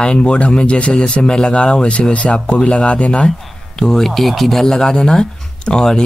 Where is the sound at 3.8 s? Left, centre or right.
Centre.